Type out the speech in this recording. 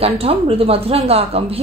కంఠం మృదుమధురంగా.